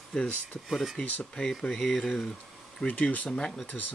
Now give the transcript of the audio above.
is to put a piece of paper here to reduce the magnetism.